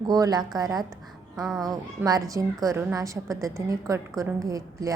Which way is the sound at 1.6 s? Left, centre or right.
Centre.